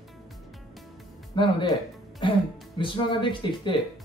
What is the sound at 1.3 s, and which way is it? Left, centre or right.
Speech, centre.